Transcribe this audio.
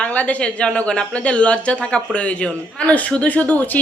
বাংলাদেশের জনগণ, আপনাদের লজ্জা থাকা প্রয়োজন। মানুষ শুধু শুধু।